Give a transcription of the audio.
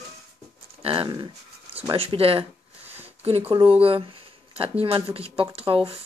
Zum Beispiel der Gynäkologe, hat niemand wirklich Bock drauf.